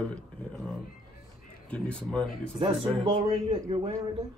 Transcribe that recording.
It and get me some money. Get some Is that Super Bowl ring you're wearing right there?